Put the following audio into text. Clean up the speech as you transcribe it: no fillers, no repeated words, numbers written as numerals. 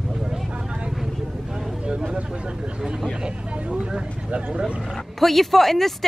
Okay. Put your foot in the